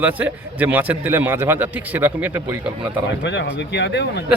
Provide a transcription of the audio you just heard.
আছে যে মাছের তেলে মাছ ভাজা, ঠিক সেরকমই একটা পরিকল্পনা তারা হবে কি আদেও?